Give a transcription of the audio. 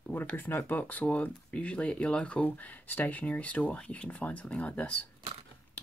Waterproof notebooks, or usually at your local stationery store you can find something like this.